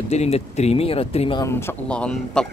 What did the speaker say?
ديرينا التريمي، راه التريمي ان شاء الله غنطلق.